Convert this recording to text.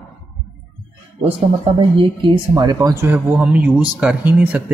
तो इसका मतलब है ये केस हमारे पास जो है वो हम यूज़ कर ही नहीं सकते।